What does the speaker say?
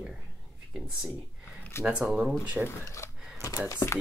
Here, if you can see. And that's a little chip. That's the